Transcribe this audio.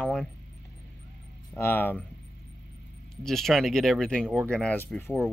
Just trying to get everything organized before